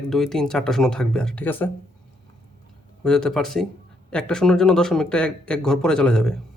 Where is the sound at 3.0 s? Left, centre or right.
Centre.